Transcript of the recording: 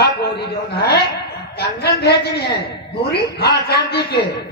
गोरी जौन है, कंगन भेजनी है। गोरी? हाँ, चांदी के।